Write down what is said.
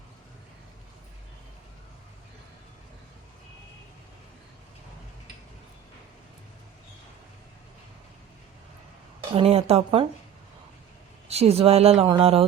आणि आता आपण शिजवायला लावणार आहोत.